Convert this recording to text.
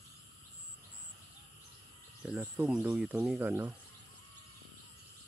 เดี๋ยวเราซุ่มดูอยู่ตรงนี้ก่อนเนาะ